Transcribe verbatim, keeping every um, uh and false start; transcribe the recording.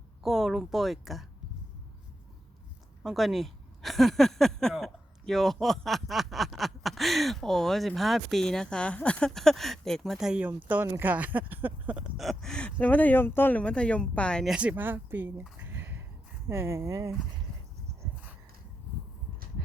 Koulun poika. Onko niin? Joo. Joo. โอ้สิบห้าปีนะคะ เด็กมัธยมต้นค่ะ หรือมัธยมต้นหรือมัธยมปลายเนี่ยสิบห้าปีเนี่ยแหม.